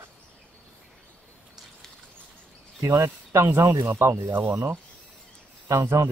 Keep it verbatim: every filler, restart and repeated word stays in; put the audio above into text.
ဒီကောင်လည်းတောင်စောင်းတွေမှာပေါက်နေတာပေါ့နော်။ တောင်စောင်း။